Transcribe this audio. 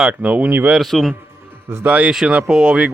Tak, no uniwersum zdaje się na połowie.